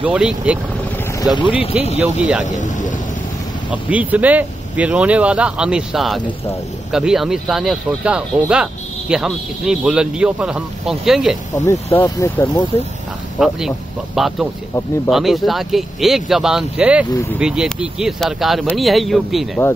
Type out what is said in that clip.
जोड़ी एक जरूरी थी, योगी आ गए और बीच में पिरोने वाला अमित शाह आ गए। कभी अमित शाह ने सोचा होगा कि हम इतनी बुलंदियों पर हम पहुंचेंगे? अमित शाह अपने कर्मों से, अपनी बातों से, अमित शाह के एक जबान से बीजेपी की सरकार बनी है यूपी में।